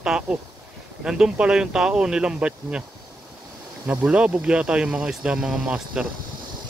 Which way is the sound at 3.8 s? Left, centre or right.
Centre.